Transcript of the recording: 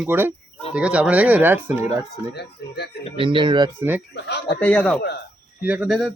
করে, ঠিক আছে? আপনারা দেখেন rat snake, rat snake, Indian rat snake. একটা ইয়া দাও, কি একটা দে দে।